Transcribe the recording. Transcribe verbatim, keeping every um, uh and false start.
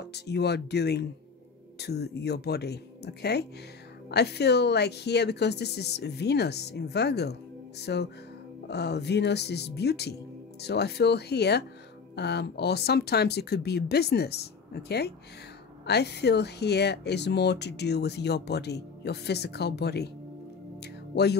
You are doing to your body, okay? I feel like here, because this is Venus in Virgo, so uh, Venus is beauty. So I feel here, um, or sometimes it could be business, okay? I feel here is more to do with your body, your physical body, what you